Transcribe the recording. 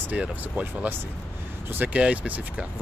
Esteira, você pode falar assim. Se você quer especificar.